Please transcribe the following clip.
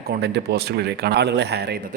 Accountant പോസ്റ്റുകളിലേക്കാണ് ആളുകളെ higher ചെയ്യുന്നത്.